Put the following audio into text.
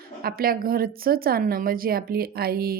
आपल्या घरचंच अन्न म्हणजे आपली आई.